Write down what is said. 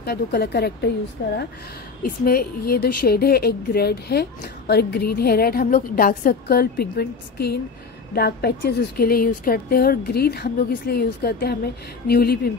का दो colour corrector use करा। इसमें ये दो शेड है, एक रेड है और एक ग्रीन है। रेड हम लोग dark circle, pigment skin, dark patches उसके लिए यूज़ करते हैं और ग्रीन हम लोग इसलिए यूज़ करते हैं हमें न्यूली।